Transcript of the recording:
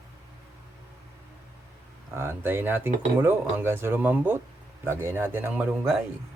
Antayin natin kumulo hanggang sa lumambot. Lagay natin ang malunggay.